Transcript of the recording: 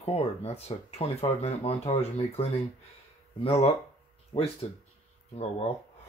Record, and that's a 25-minute montage of me cleaning the mill up. Wasted. Oh well.